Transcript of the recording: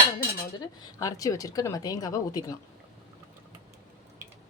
வந்து நம்ம வந்துட்டு அரைச்சி வச்சுருக்க நம்ம தேங்காவை ஊற்றிக்கலாம்.